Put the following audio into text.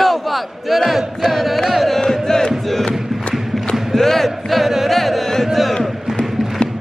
Novak.